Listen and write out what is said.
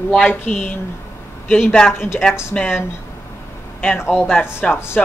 liking getting back into X-Men and all that stuff. So.